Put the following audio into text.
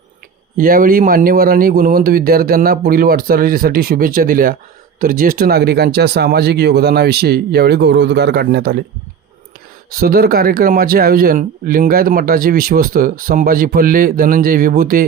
यावेळी मान्यवरांनी गुणवंत विद्यार्थ्यांना पुढील वाटचालीसाठी शुभेच्छा दिल्या, तर ज्येष्ठ नागरिकांच्या सामाजिक योगदानाविषयी यावेळी गौरवोद्गार काढण्यात आले. सदर कार्यक्रमाचे आयोजन लिंगायत मठाचे विश्वस्त संभाजी फल्ले, धनंजय विभूते.